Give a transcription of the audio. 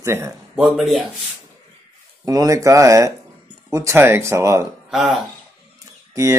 हैं। बहुत बढ़िया। उन्होंने कहा है, पूछा है एक सवाल। हाँ। कि ये।